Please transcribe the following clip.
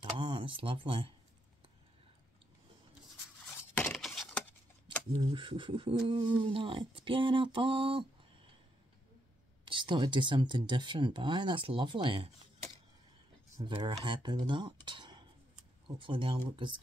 That. That's lovely. Ooh, that's beautiful. Just thought I'd do something different, but aye, that's lovely. I'm very happy with that. Hopefully they'll look as